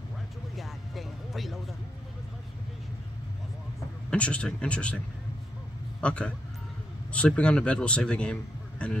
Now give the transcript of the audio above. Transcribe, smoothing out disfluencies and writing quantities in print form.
Goddamn freeloader. Interesting, interesting. Okay. Sleeping on the bed will save the game, and